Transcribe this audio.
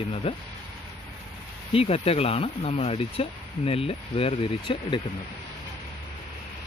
ഈ കറ്റകളാണ് നമ്മൾ അടിച്ച് നെല്ല് വേർതിരിച്ച് എടുക്കുന്നത്.